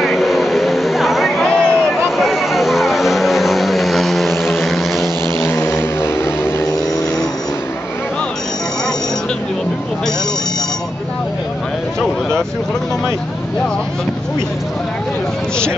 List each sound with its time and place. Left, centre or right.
0.0 s vehicle: centre
1.4 s a sound: centre
2.0 s vehicle: centre
5.2 s vehicle: left